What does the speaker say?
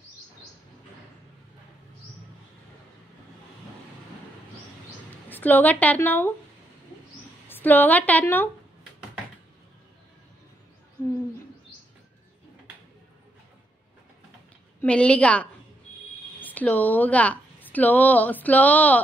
స్లోగా టర్న్ అవ్వు, స్లోగా టర్న్ అవ్వు. మెల్లిగా, స్లోగా, స్లో స్లో.